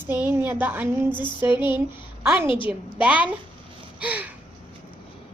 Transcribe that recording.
İsteyin ya da annenize söyleyin. Anneciğim, ben.